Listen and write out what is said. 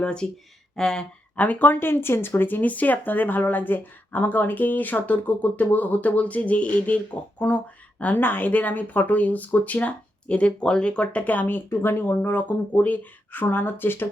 আছি। আমি content change করেছি, নিশ্চয়ই আপনাদের ভালো লাগছে। আমাকে অনেকেই সতর্ক করতে হতে বলছে যে এদের কখনো না, এদের আমি ফটো ইউজ করছি না, এদের কল রেকর্ডটাকে আমি একটুখানি অন্যরকম করে শোনানোর চেষ্টা।